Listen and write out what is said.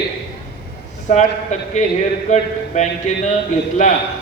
60% haircut बँकेनं घेतला.